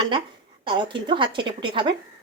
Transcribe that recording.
না, তারাও কিন্তু হাত চেটে পুটে খাবেন।